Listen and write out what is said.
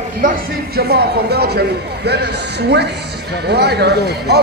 Nassim Jamal from Belgium, then a Swiss rider.